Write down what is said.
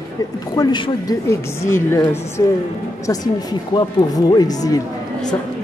Pourquoi le choix de exil? Ça signifie quoi pour vous, exil?